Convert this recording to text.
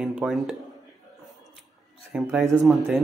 Point same प्राईजच म्हणता येईल.